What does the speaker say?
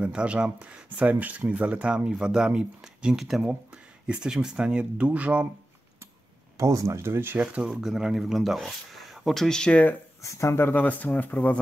Inwentarza, z całymi wszystkimi zaletami, wadami. Dzięki temu jesteśmy w stanie dużo poznać, dowiedzieć się, jak to generalnie wyglądało. Oczywiście standardowe strony wprowadzające.